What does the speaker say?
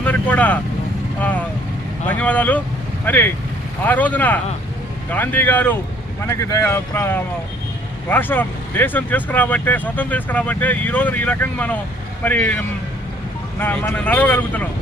అందరికి కూడా ధన్యవాదాలు. మరి ఆ రోజున గాంధీ గారు మనకి రాష్ట్రం దేశం తీసుకురాబట్టే, స్వతంత్రం తీసుకురాబట్టే ఈ రోజున ఈ రకంగా మనం మరి మనం నడవగలుగుతున్నాం.